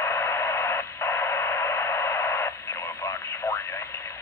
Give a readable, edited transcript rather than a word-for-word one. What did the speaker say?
Kilo Fox 4 Yankee.